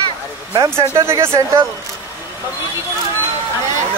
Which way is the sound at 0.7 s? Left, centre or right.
Right.